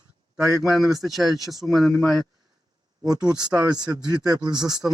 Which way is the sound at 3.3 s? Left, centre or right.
Right.